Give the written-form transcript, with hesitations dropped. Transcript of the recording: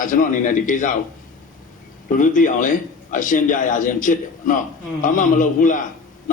ကျွန်တော်အနေနဲ့ ဒီကိစ္စကို လူထုသိအောင်လဲ အရှင်းပြရခြင်းဖြစ်တယ်ပေါ့နော်။ ဘာမှမလုပ်ဘူးလား။